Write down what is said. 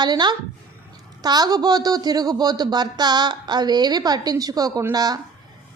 తాగుబోతు తిరుగుబోతు భర్త అవేవి పట్టించుకోకుండా.